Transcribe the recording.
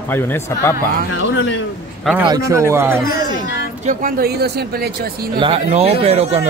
Mayonesa, papa. Cada uno le, Ay, choa. Yo cuando he ido siempre le echo así. No, pero cuando